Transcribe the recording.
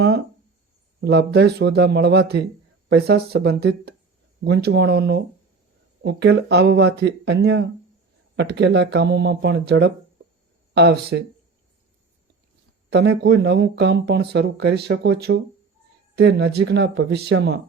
લાભદાયી સોદા મળવાથી પૈસા સંબંધિત ગૂંચવણોનો ઉકેલ આવવાથી અન્ય અટકેલા કામોમાં પણ ઝડપ આવશે. તમે કોઈ નવું કામ પણ શરૂ કરી શકો છો. તે નજીકના ભવિષ્યમાં.